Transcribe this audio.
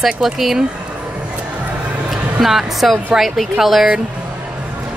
Looking, not so brightly colored.